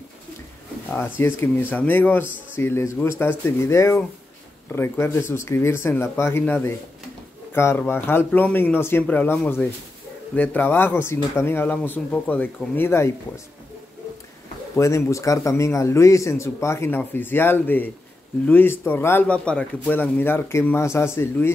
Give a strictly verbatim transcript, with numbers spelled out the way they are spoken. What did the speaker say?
Así es que, mis amigos, si les gusta este video, recuerde suscribirse en la página de Carbajal Plumbing. No siempre hablamos de, de trabajo, sino también hablamos un poco de comida y pues pueden buscar también a Luis en su página oficial de Luis Torralba para que puedan mirar qué más hace Luis.